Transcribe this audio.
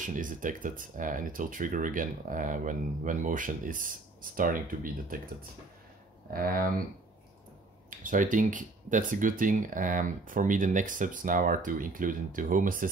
Is detected, and it will trigger again when motion is starting to be detected. So I think that's a good thing. For me, the next steps now are to include into Home Assistant.